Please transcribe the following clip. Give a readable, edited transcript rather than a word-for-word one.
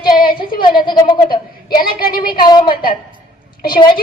यशस्वी होण्याचं गमक होतं. याला गनिमी कावा म्हणतात. शिवाजी.